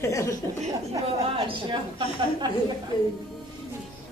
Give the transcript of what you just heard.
You are, sure.